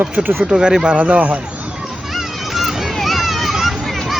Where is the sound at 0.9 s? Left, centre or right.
Right.